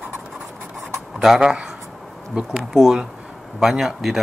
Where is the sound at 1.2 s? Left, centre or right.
Centre.